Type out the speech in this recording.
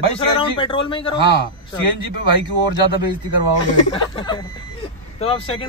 दूसरा round petrol में ही करो। हाँ, सीएनजी पे भाई क्यों और ज्यादा बेइज्जती करवाओगे? तो अब सेकंड।